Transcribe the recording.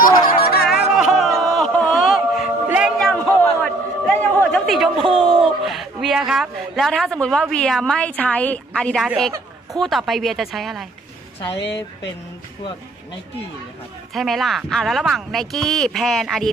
ครับโอ้โห เล่นอย่างโหด เล่นอย่างโหดทั้งสีชมพู เวียครับ แล้วถ้าสมมติว่าเวียไม่ใช้ Adidas X คู่ต่อไปเวียจะใช้อะไร ใช้เป็นพวกไนกี้เลยครับ ใช่ไหมล่ะ อ่ะแล้วระหว่าง Nike แพน Adidas.